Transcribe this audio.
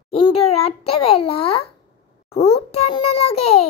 কিন্তু রাত্রেবেলা খুব ঠান্ডা লাগে।